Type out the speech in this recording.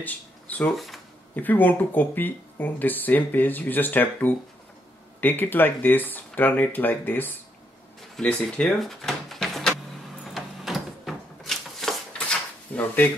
So if you want to copy on this same page, you just have to take it like this, turn it like this, place it here. Now take